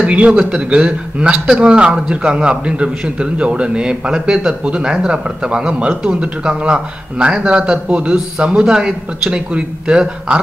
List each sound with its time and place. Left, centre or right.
0.0 s speech: right